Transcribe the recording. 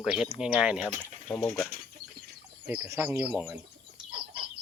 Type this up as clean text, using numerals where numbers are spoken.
ก็เฮ็ดง่ายๆนี่ครับของผมก็ เฮ็ดกระซังอยู่หม่องอัน